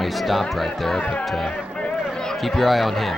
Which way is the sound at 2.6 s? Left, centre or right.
Centre.